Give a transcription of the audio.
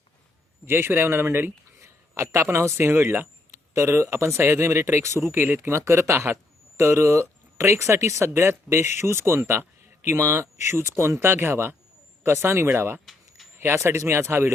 जय शिवराय मंडळी, आत्ता आपण आहोत सिंहगडला. तर आपण सह्याद्रीमध्ये ट्रेक सुरू केलेत किंवा करत आहात, तर ट्रेकसाठी सगळ्यात बेस्ट शूज कोणता किंवा शूज कोणता घ्यावा, कसा निवडावा, ह्यासाठीच मी आज हा व्हिडिओ.